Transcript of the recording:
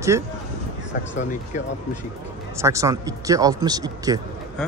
2 82 62. 82 62.